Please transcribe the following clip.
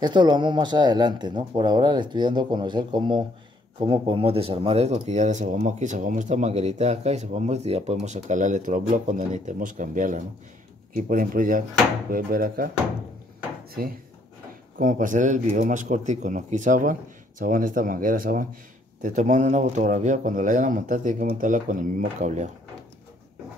Esto lo vamos más adelante, ¿no? Por ahora le estoy dando a conocer cómo podemos desarmar esto. Aquí ya le zafamos aquí, zafamos esta manguerita acá y zafamos y ya podemos sacar la electroválvula cuando necesitemos cambiarla, ¿no? Aquí, por ejemplo, ya pueden ver acá, ¿sí? Como para hacer el video más cortico, ¿no? Aquí zafan esta manguera, zafan, te toman una fotografía, cuando la vayan a montar tienen que montarla con el mismo cableado.